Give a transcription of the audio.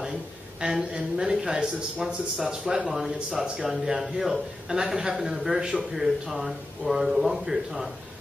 And in many cases, once it starts flatlining, it starts going downhill. And that can happen in a very short period of time or over a long period of time.